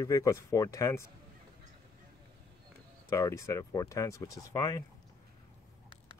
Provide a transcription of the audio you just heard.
Vehicle is 4/10. So I already set it 4/10, which is fine.